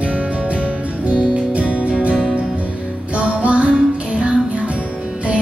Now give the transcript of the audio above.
너와 함께라면.